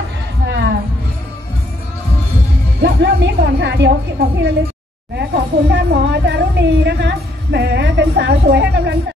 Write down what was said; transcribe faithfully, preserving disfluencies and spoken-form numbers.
อ่า รอบรอบนี้ก่อนค่ะ เดี๋ยวของที่ระลึกและขอบคุณท่านหมอจารุณีนะคะแหมเป็นสาวสวยให้กำลังใจ